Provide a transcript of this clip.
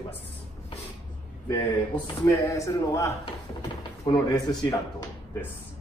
ます。で、おすすめするのはこのレースシーラントです。